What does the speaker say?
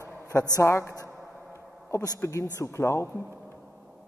Verzagt, ob es beginnt zu glauben.